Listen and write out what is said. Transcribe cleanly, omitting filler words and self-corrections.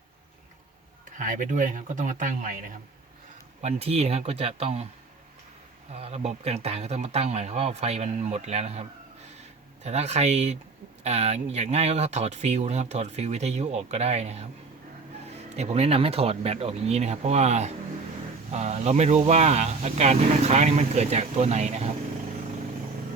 หายไปด้วยนะครับ ก็ต้องมาตั้งใหม่นะครับ วันที่นะครับก็จะต้อง ระบบต่างๆ ก็ต้องมาตั้งใหม่เพราะว่าไฟมันหมดแล้วนะครับ แต่ถ้าใคร อยากง่ายก็ถอดฟิวส์นะครับ ถอดฟิวส์วิทยุออกก็ได้นะครับ แต่ผมแนะนำให้ถอดแบตออกอย่างนี้นะครับ เพราะว่า เราไม่รู้ว่าอาการที่มันค้างนี่มันเกิดจากตัวไหนนะครับ